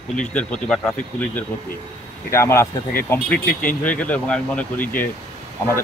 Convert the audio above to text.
পুলিশদের প্রতি বা ট্রাফিক পুলিশদের প্রতি, এটা আমার আজকে থেকে কমপ্লিটলি চেঞ্জ হয়ে গেল। এবং আমি মনে করি যে আমাদের